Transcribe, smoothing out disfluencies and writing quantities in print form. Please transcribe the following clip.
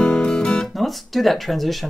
Now let's do that transition.